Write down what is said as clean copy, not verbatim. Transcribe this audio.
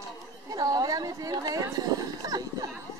Genau, wer mit wem redet.